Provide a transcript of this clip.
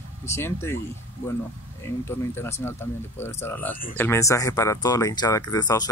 Vigente y bueno, en un torneo internacional también de poder estar a la altura. El mensaje para toda la hinchada que te está